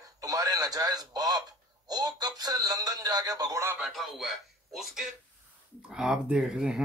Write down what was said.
तुम्हारे नाजायज बाप, वो कब से लंदन जाके भगोड़ा बैठा हुआ है उसके। आप देख रहे हैं।